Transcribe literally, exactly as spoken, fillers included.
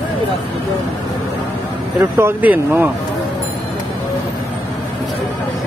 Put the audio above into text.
একটু টক দিন মামা।